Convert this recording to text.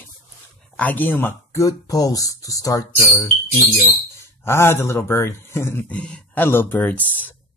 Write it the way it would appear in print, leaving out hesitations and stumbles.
I gave him a good pose to start the video. Ah, the little bird. Hello, birds.